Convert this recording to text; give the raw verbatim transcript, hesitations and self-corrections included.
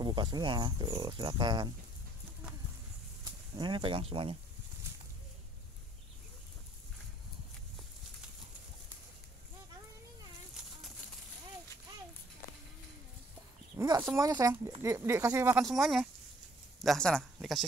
Buka semua. Tuh, silakan. Ini, ini pegang semuanya. Enggak semuanya sayang, di, di, dikasih makan semuanya. Dah sana, dikasih.